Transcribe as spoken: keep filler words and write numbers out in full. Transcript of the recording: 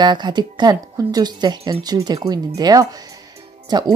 가득한 혼조세 연출되고 있는데요. 자,